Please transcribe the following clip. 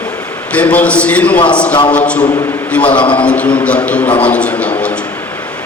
Paper Srinivas కావచ్చు, ఇవాళ మన మిత్రులు దత్తు రామానుజం కావచ్చు.